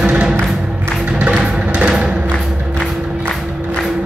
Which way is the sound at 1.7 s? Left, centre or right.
Right.